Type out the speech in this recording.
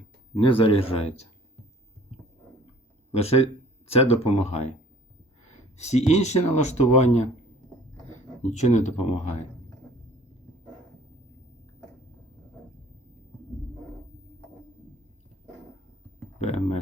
Не заряджається. Лише це допомагає. Всі інші налаштування нічого не допомагає. BMS.